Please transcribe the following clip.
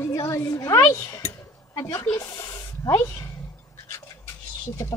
Ай! Опеклись? Ай! Что-то.